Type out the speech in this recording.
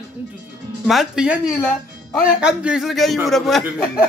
Ntutu. Ma ntị ihe niile onye ka m ji isi gị eyi ure m.